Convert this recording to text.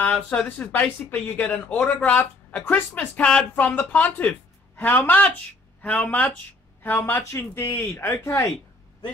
So this is basically you get an autographed, a Christmas card from the Pontiff. How much? How much? How much indeed? Okay.